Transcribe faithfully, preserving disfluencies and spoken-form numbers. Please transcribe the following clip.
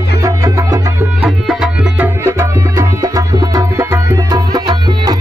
(no speech)